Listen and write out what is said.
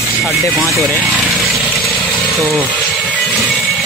5:30 हो रहे हैं। तो।